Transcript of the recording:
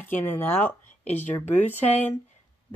In and out is your butane.